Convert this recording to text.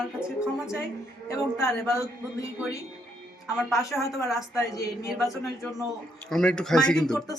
কাছে ক্ষমা চাই এবং তার ইবাদত বন্দেগী করি। আমার পাশে হয়তো বা রাস্তায় যে নির্বাচনের জন্য আমি একটু খাইছি কিন্তু।